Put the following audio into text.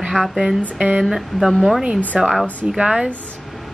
Happens in the morning. So I will see you guys.